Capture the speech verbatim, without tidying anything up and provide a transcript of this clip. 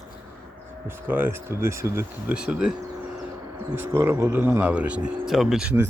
Спускаюсь туди-сюди, туди-сюди. І скоро буду на набережній. Цього більше не.